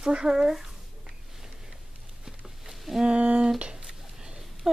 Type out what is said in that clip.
For her. And